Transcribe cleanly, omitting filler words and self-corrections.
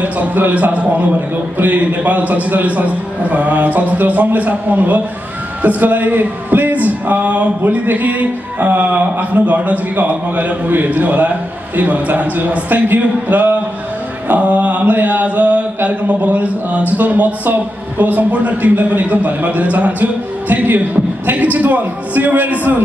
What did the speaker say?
चलचित्रले साथ पाउनु भनेको पुरै नेपाल चलचित्र सङ्घले साथ पाउनु हो। त्यसको लागि प्लिज भोलिदेखि आफ्नो घर नजिकैको हलमा गएर मुभी हेरिदिनु होला, त्यही भन्न चाहन्छु। Thank you. र हामीलाई यहाँ आज कार्यक्रममा बोलाउने चितवन महोत्सवको सम्पूर्ण टिमलाई पनि एकदम धन्यवाद दिन चाहन्छु। Thank you, thank you Chitwan, see you very soon.